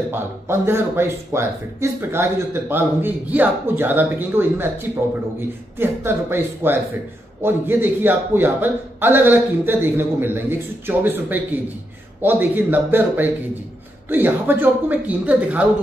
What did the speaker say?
तिरपाल 15 रुपए square feet. इस प्रकार के जो तिरपाल होंगे ये आपको ज्यादा बिकेंगे और इनमें अच्छी प्रॉफिट होगी। 73 रुपए स्क्वायर फीट। और ये देखिए आपको यहाँ पर अलग अलग कीमतें देखने को मिल रही है, 124 रुपए केजी और देखिए 90 रुपए केजी। तो यहाँ पर जो आपको मैं कीमतें दिखा रहा हूँ।